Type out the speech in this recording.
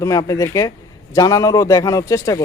আপনাদেরকে জানানোর ও দেখানোর চেষ্টা করব।